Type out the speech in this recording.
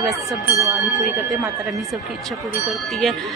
वैसे सब भगवान पूरी करते हैं, माता रानी सबकी इच्छा पूरी करती है।